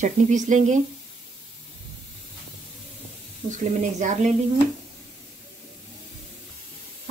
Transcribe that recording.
चटनी piece लेंगे। उसके लिए मैंने एक जार ले ली हूँ।